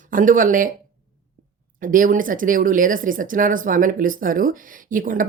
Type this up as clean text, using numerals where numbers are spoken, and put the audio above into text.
అందువల్లనే దేవుణ్ణి సత్యదేవుడు లేదా శ్రీ సత్యనారాయణ స్వామి అని పిలుస్తారు. ఈ కొండ.